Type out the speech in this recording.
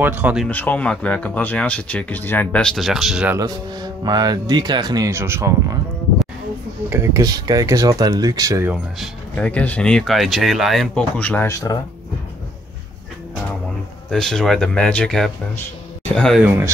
Portugal die in de schoonmaak werken, Braziliaanse chickies, die zijn het beste, zeggen ze zelf. Maar die krijgen niet eens zo schoon, hoor. Kijk eens wat een luxe, jongens. Kijk eens, en hier kan je J-Lion pokoes luisteren. Ja man, this is where the magic happens. Ja jongens.